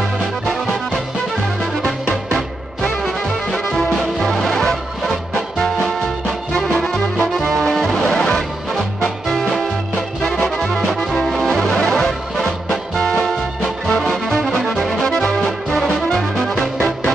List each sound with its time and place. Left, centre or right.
2.3 s music: centre
6.7 s music: centre
7.3 s music: centre
10.9 s music: centre